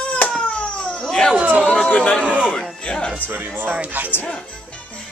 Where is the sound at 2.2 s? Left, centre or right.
Centre.